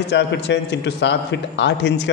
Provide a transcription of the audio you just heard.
4 feet 6 inch into 7 feet 8 inch का।